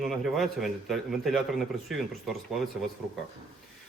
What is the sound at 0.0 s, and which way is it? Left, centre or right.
A man's voice, centre.